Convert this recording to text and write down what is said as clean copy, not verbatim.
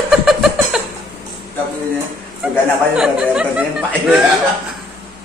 Tapi ini, sudah nak banyak ada yang tembak ini.